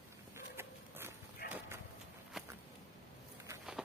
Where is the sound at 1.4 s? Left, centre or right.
Left.